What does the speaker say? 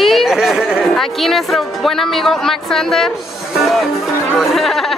Aquí nuestro buen amigo Max Sander.